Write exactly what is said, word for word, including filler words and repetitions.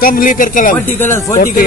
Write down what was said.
Come liquor kalam. Forty color, forty.